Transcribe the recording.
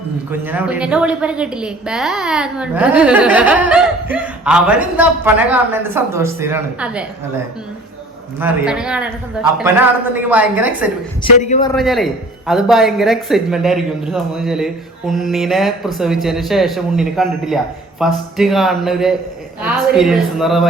കുഞ്ഞിനെ അവിടെ കുഞ്ഞിന്റെ ഓളിപ്പര കേട്ടില്ലേ? ബാ എന്ന് പറഞ്ഞിട്ട്. അവനിന്ന് അപ്പനെ കാണുന്നതിന്റെ സന്തോഷത്തിലാണ്. അതെ. അല്ലേ? എന്നറിയാം. അപ്പനെ കാണാൻ സന്തോഷം. അപ്പനാണെന്നുണ്ടെങ്കിൽ ഭയങ്കര എക്സൈറ്റ്മെന്റ്. ശരിക്കും പറഞ്ഞു കഴിഞ്ഞാലേ അത് ഭയങ്കര എക്സൈറ്റ്മെന്റ് ആയിരിക്കും. എന്തൊരു സംഭവം വെച്ചാല് ഉണ്ണീനെ പ്രസവിച്ചതിന് ശേഷം ഉണ്ണീനെ കണ്ടിട്ടില്ല. ഫസ്റ്റ് കാണുന്ന ഒരു എക്സ്പീരിയൻസ് എന്ന് പറഞ്ഞാൽ.